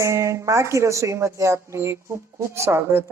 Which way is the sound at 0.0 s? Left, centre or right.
Right.